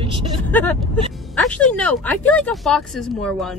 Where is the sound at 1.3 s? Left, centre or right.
Centre.